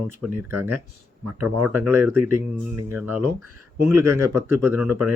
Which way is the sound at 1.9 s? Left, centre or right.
Centre.